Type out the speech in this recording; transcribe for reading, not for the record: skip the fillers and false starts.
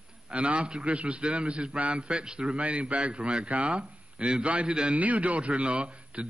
And after Christmas dinner, Mrs. Brown fetched the remaining bag from her car and invited her new daughter-in-law to